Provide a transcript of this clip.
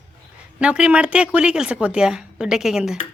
ನೌಕರಿ ಮಾಡ್ತೀಯಾ, ಕೂಲಿ ಕೆಲ್ಸಕ್ಕೆ ಹೋಗ್ತೀಯಾ ದೊಡ್ಡಕ್ಕೆಗಿಂದ?